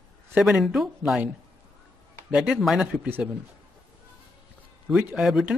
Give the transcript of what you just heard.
7 into 9, that is minus 57, which I have written.